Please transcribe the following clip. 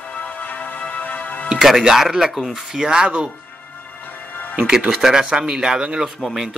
Y cargarla confiado en que tú estarás a mi lado en los momentos.